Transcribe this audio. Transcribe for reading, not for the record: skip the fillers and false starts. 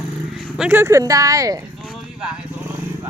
มันคือขึ้นได้ ส่งรถวิบาก ให้ส่งรถวิบาก